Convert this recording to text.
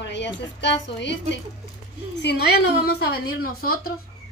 Ahora ya haces caso, ¿viste? Si no, ya no vamos a venir nosotros.